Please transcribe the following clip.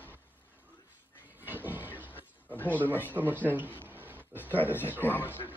I'm holding my stomach in as tight as I can.